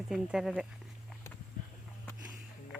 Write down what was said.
ತಿಂತಿರೋದೆ.